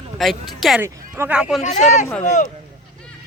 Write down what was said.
এই ক্যারে আমাকে আপন দিছে ওরম ভাবে।